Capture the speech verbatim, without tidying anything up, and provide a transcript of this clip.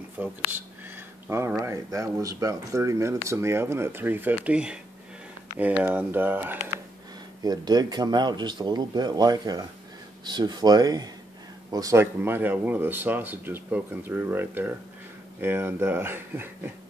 Focus. All right, that was about thirty minutes in the oven at three fifty, and uh, it did come out just a little bit like a souffle. Looks like we might have one of the sausages poking through right there. And uh,